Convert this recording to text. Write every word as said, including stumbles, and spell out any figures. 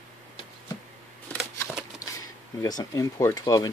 We got some import twelve inch.